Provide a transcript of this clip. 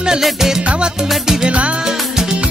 ලෙඩේ තවත් වැඩි වෙලා.